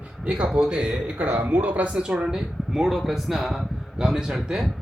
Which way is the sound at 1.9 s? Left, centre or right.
Centre.